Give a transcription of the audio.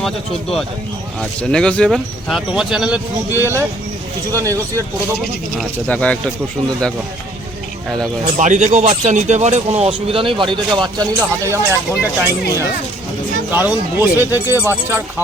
আছে 14,000। আচ্ছা, নেগোসিয়েবল? হ্যাঁ, তোমার চ্যানেলের থ্রু দিয়ে এলে কিছুটা নেগোসিয়েট করে দেবো। আচ্ছা, দেখো একটা খুব সুন্দর, দেখো, হ্যাঁ দেখো। আর বাড়ি থেকেও বাচ্চা নিতে পারে, কোনো অসুবিধা নেই। বাড়ি থেকে বাচ্চা নিলে হাতে যেন 1 ঘন্টা টাইম নিয়ে আসে, কারণ বসে থেকে বাচ্চার।